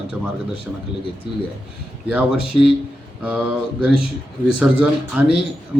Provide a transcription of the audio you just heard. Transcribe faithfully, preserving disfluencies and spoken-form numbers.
मार्गदर्शनाखाली घेतलेली आहे. यावर्षी अ, गणेश विसर्जन आणि.